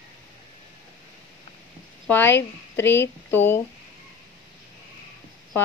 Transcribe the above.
5, 3, 2.